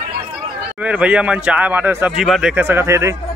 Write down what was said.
मेर भैया मन चाय बांटे सब्जी बर देखे सकत हे दे।